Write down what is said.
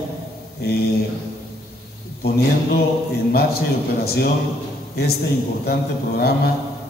Poniendo en marcha y operación este importante programa.